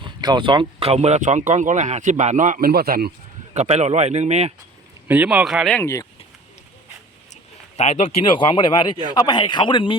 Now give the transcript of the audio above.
ข้าวมื้อละสองกล่อง กล่องละ 50 บาทเนาะ แม่นบ่ซั่น ก็ไปแล้ว 100 แม่ มันยังมาเอาค่าแรงอีก ตายตัวกินเจ้าของบ่ได้มาดิ เอาไปให้เขานั่นแ